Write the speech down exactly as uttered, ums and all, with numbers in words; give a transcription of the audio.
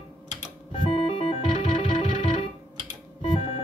(no speech)